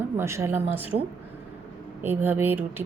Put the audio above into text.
মশালা mushroom. এইভাবে রুটি।